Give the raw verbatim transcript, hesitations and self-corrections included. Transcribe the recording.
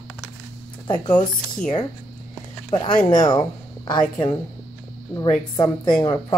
That goes here, but I know I can rig something or